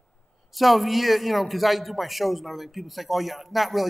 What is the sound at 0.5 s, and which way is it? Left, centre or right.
A man's voice, centre.